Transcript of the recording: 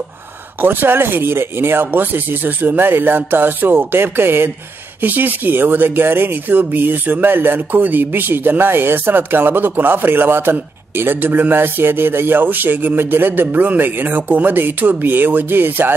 Qorshaha la xiriira inay aqoonsi siiso Somaliland, taasi oo qeyb ka ahayd heshiiskii ay wada gaareen Itoobiya iyo Somaliland 1-dii bishii Janaayo ee sanadkan 2024. Ilo diblomaasiyadeed ayaa u sheegay majalada Bloomberg in xukuumadda Itoobiya ee wajahaysa.